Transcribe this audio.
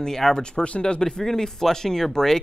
the average person does, but if you're going to be flushing your brake,